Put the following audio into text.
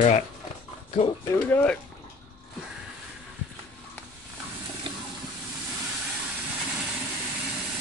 Alright, cool, here we go.